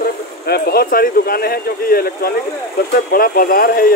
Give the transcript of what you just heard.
बहुत सारी दुकानें हैं क्योंकि ये इलेक्ट्रॉनिक सबसे बड़ा बाजार है।